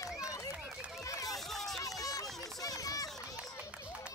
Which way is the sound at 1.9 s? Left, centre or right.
Left.